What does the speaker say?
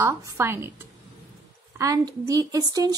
Are finite. And the extension